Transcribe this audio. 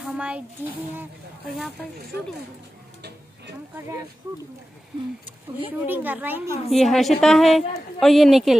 हमारी दीदी है और यहाँ पर शूटिंग हम कर रहे हैं, शूटिंग कर रहे हैं। ये हर्षिता है और ये निखिल।